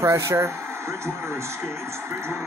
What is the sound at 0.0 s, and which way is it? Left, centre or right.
Speech, right.